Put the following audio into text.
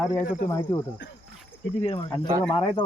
बाहेर यायचं ते माहिती होतं. किती फेर? आणि त्याला मारायचं.